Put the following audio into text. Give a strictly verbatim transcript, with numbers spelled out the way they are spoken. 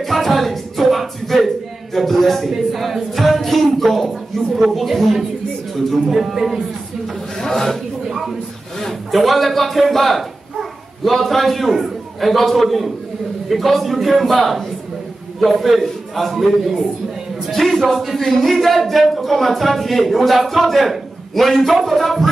Catalyst to activate the blessing. Thanking God, you provoke him to do more. The one leper came back. Lord, thank you. And God told him, because you came back, your faith has made you whole. Jesus, if he needed them to come and thank him, he would have told them, when you go to that